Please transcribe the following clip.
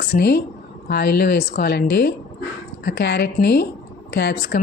ఆయిల్లో వేసుకోవాలండి. ఆ క్యారెట్ని క్యాప్సికమ్.